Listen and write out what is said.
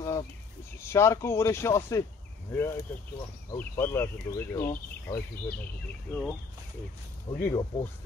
S Šárkou odešel asi. Je, tak to, a už padla, já jsem to věděl. No. Ale si sedne si prostě. Jo. Hodí do postele.